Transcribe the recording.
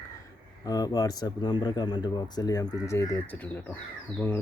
WhatsApp number comment ബോക്സിൽ ഞാൻ പിൻ ചെയ്ത് വെച്ചിട്ടുണ്ട് കേട്ടോ. അപ്പോൾ നിങ്ങൾ.